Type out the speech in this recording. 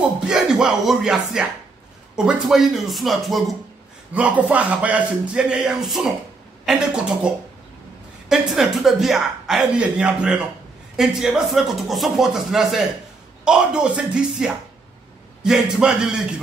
Obiara ni hɔ a ɔwɔ wiase a obetumi ayi ne nsono ato agu na wakɔfa ahaban ahyɛ. Nti ɛne ɛyɛ nsono ɛne Kɔtɔkɔ nti na ɛto da bi a ayɛ ne yɛ ni abere no. Nti yɛbɛsrɛ Kɔtɔkɔ supporters na sɛ although sɛ this year yɛn ntoma agye league no.